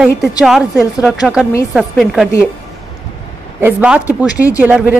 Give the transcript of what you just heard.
सहित 4 जेल सुरक्षाकर्मी सस्पेंड कर दिए। इस बात की पुष्टि जेलर।